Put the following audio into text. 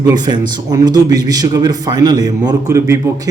Football fans, অনূর্ধ্ব 20 বিশ্বকাপের ফাইনালে মরক্কোর বিপক্ষে।